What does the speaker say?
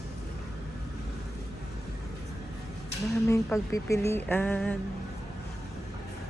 Daming pagpipilian.